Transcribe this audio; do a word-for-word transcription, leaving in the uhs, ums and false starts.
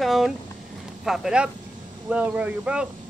Pop it up, little row your boat.